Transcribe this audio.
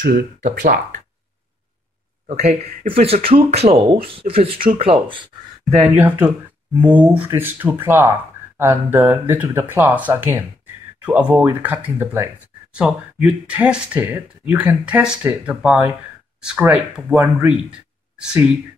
To the plug. Okay, if it's too close, then you have to move this to plug and a little bit of plus again to avoid cutting the blade. So you test it, you can test it by scrape one reed, see.